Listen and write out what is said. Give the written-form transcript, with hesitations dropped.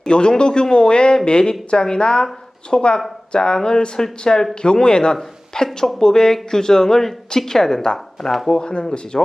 이 정도 규모의 매립장이나 소각장을 설치할 경우에는 폐촉법의 규정을 지켜야 된다라고 하는 것이죠.